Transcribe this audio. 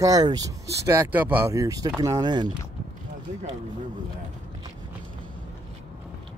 Cars stacked up out here, sticking on end. I think I remember that.